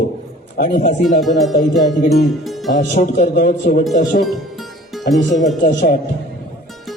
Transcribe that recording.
आणि हा सीन आपण आता इथे या ठिकाणी शूट करतो आहोत. शेवटचा शूट आणि शेवटचा शॉट.